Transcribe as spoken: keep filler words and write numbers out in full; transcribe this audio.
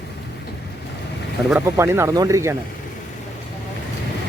ഇവിടെ ഇപ്പോൾ പണി നടന്നുകൊണ്ടിരിക്കുകയാണ്.